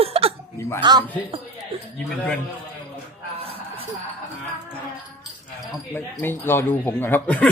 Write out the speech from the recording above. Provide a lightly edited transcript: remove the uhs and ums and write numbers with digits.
ยิ้มหวาน ยิ้มเป็นเพื่อน ไม่รอดูผมก่อนครับ